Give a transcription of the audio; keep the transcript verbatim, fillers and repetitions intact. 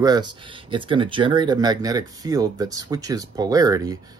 S, it's gonna generate a magnetic field that switches polarity.